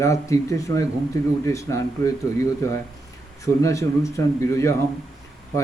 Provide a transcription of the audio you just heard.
রাত 3টের সময় ঘুম থেকে উঠে স্নান করে তৈরি হতে হয়। সন্ন্যাসী অনুষ্ঠান বিরজা হোম হয়।